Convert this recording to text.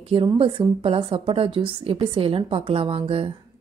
ரொம்ப சிம்பிளாக சப்போட்டா ஜூஸ் எப்படி செய்யலான்னு பார்க்கலாம் வாங்க.